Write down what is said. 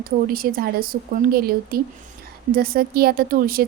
थोडीशी झाडं सुकून गेली होती. जसं की आता तुळशी.